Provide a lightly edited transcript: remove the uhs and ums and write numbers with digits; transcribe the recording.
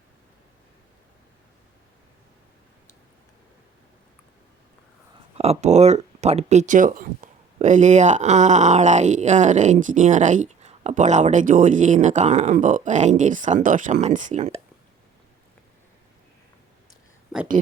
അപ്പോൾ പഠിപ്പിച്ച് വലിയ ആളായി, ഒരു എൻജിനീയറായി. അപ്പോൾ അവിടെ ജോലി ചെയ്യുന്ന കാണുമ്പോൾ അതിന്റെ ഒരു സന്തോഷം മനസ്സിലുണ്ട്. മറ്റ്.